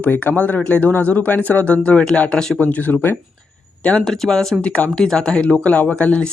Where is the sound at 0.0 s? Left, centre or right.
Left.